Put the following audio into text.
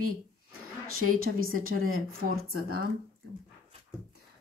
Și aici vi se cere forță, da?